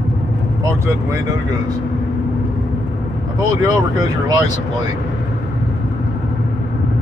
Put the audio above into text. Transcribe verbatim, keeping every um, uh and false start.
Walks up the window and goes, I pulled you over because of your license plate.